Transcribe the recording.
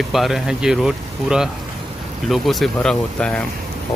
देख पा रहे हैं ये रोड पूरा लोगों से भरा होता है।